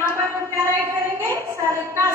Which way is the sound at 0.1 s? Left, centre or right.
Right.